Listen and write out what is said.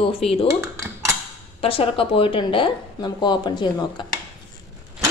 Of ചെയ്തു. പ്രഷറൊക്കെ പോയിട്ടുണ്ട്. നമുക്ക് ഓപ്പൺ ചെയ്ത് നോക്കാം.